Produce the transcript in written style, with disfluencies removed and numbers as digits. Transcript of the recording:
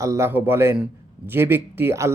আল্লাহ বলেন, যে ব্যক্তি।